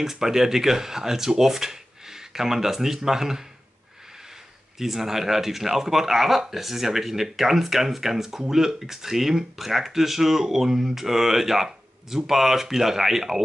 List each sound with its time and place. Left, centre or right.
0.0 s speech: centre
4.7 s speech: centre